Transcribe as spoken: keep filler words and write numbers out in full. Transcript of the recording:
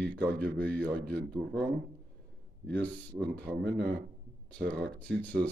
ԿԳԲ-ի ագենտուրան, ես ընդամենը ցեղակցիցս։